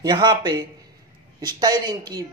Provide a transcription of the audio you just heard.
यहाँ पे स्टायरीन की।